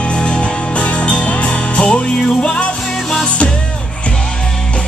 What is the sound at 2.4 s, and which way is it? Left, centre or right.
Music, left.